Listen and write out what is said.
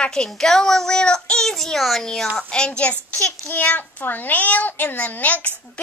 I can go a little easy on y'all and just kick you out for now in the next.